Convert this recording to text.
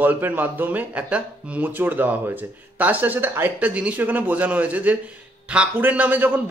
গল্পের মাধ্যমে একটা মোচড় দেওয়া হয়েছে। তার সাথে সাথে আরেকটা জিনিস ওখানে বোঝানো হয়েছে যে ঠাকুরের নামে যখন